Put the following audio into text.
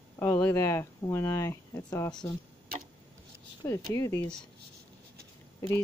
Oh, look at that. One eye. That's awesome. Quite a few of these. Are these